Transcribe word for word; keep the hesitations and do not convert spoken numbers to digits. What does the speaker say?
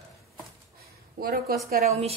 ವರಕ್ಕೋಸ್ಕರ. ಉಮಿಷ.